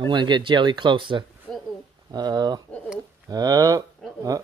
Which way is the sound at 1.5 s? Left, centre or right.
Centre.